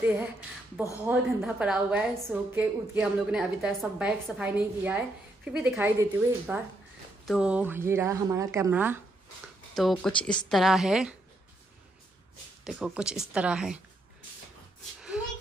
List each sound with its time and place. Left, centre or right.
0.0 s a woman's voice: centre
12.6 s a woman's voice: centre
15.0 s a sound: centre